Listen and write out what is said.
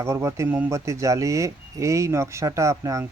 আগরবাতি মোমবাতি জ্বালিয়ে এই নকশাটা আপনি।